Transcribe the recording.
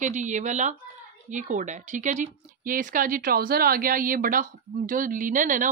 है जी, ये वाला ये कोड है, ठीक है जी। ये इसका जी ट्राउज़र आ गया। ये बड़ा जो लिनन है ना।